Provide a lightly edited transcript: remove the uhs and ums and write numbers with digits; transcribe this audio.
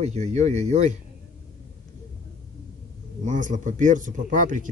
Ой-ой-ой-ой-ой. Масло по перцу, по паприке.